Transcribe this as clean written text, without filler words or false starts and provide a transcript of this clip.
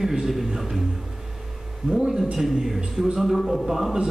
Years they've been helping them. More than 10 years. It was under Obama's